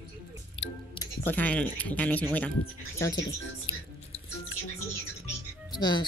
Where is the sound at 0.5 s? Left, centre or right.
Left.